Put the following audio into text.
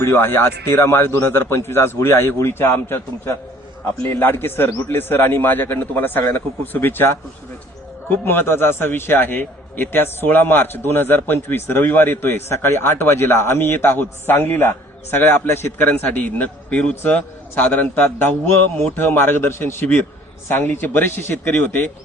Video आहे. आज 13 मार्च 2025, आज होळी आहे. होळीच्या आमच्या तुमच्या आपले लाडके सर गुटले सर आणि माझ्याकडनं तुम्हाला सगळ्यांना खूप खूप शुभेच्छा. खूप महत्वाचा असा विषय आहे. येत्या 16 मार्च 2025 रविवार येतोय, सकाळी 8 वाजेला आम्ही येत आहोत सांगलीला सगळ्या आपल्या शेतकऱ्यांसाठी पेरूचं साधारणतः 10वं मोठं मार्गदर्शन शिबिर. सांगलीचे बरेचसे शेतकरी होते.